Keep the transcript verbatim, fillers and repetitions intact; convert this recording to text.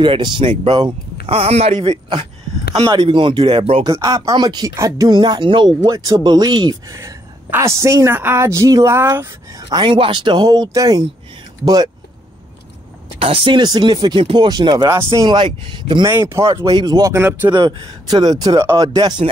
That to Snake, bro. I, I'm not even, I'm not even gonna do that, bro. Cause I, I'm a key. I do not know what to believe. I seen the I G live. I ain't watched the whole thing, but I seen a significant portion of it. I seen like the main parts where he was walking up to the to the to the uh, desk and